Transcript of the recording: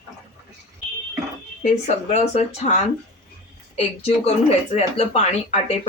हे सगळं असं छान एकजीव करून घ्यायचं, यातलं पाणी आटेपर्यंत.